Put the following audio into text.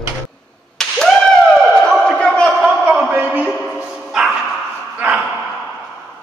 Woo! Time to get my pump on, baby!